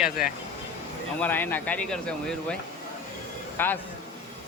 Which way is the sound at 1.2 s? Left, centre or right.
Centre.